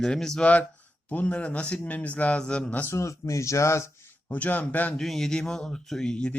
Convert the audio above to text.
Var. Bunları nasıl bilmemiz lazım? Nasıl unutmayacağız? Hocam ben dün yediğimi.